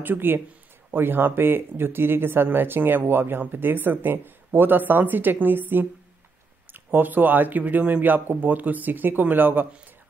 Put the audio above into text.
चुकी है और यहाँ पे जो तीरे के साथ मैचिंग है वो आप यहाँ पे देख सकते हैं। बहुत आसान सी टेक्निक थी। होप सो आज की वीडियो में भी आपको बहुत कुछ सीखने को मिला होगा।